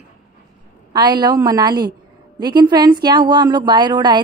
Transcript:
I love Manali. लेकिन friends क्या हुआ, हम लोग बाय रोड आए।